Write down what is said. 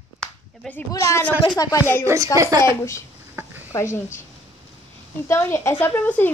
É pra segurar, não pra chacoalhar, eles vão ficar cegos com a gente. Então, é só pra vocês.